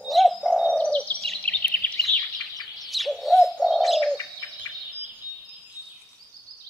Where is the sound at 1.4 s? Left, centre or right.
Left.